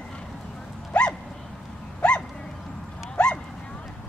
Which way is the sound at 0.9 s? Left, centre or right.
Left.